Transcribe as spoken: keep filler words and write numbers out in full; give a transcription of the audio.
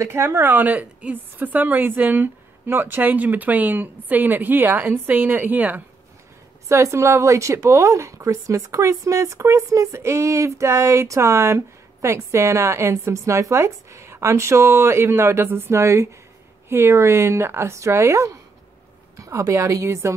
The camera on it is for some reason not changing between seeing it here and seeing it here. So some lovely chipboard. Christmas, Christmas, Christmas Eve day time. Thanks Santa, and some snowflakes. I'm sure even though it doesn't snow here in Australia, I'll be able to use them.